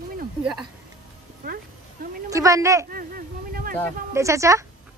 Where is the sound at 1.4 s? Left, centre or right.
Right.